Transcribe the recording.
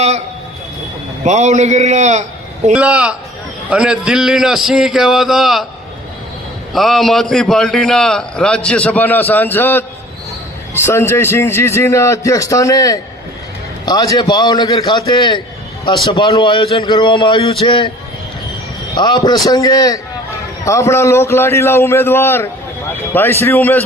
ભાવનગરના ઉલા અને દિલ્હીના સિંહ કહેવાતા આમ આદમી પાર્ટીના રાજ્યસભાના સાંસદ સંજય સિંહજીના અધ્યક્ષસ્થાને આજે ભાવનગર ખાતે આ સભાનું આયોજન કરવામાં આવ્યું છે. આ પ્રસંગે આપણા લોકલાડીલા ઉમેદવાર ભાઈ શ્રી ઉમેશ.